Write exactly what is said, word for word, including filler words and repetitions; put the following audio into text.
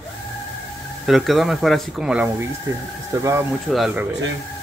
Pero quedó mejor así como la moviste. Estorbaba mucho al revés. Sí.